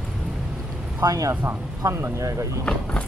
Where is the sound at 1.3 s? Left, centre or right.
Right.